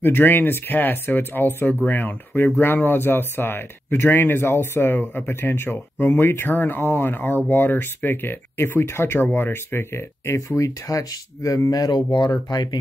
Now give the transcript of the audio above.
The drain is cast, so it's also ground. We have ground rods outside. The drain is also a potential. When we turn on our water spigot, if we touch our water spigot, if we touch the metal water piping